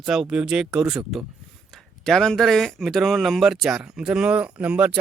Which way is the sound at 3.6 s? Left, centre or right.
Centre.